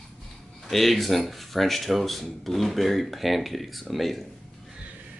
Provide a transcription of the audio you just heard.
Eggs and French toast and blueberry pancakes. Amazing.